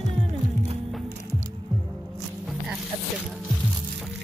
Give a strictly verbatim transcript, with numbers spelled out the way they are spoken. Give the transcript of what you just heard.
Ah, that's good enough.